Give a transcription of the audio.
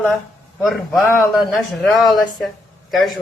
Порвала, нажралася. Кажу.